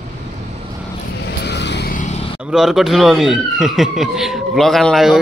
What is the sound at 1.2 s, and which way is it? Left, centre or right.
Vehicle, left.